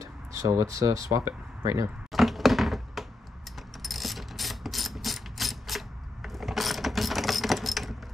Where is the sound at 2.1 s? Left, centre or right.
Centre.